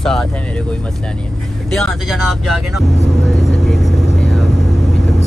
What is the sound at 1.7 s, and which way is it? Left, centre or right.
Speech, centre.